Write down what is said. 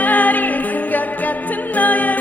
잊은 것 같은 너의.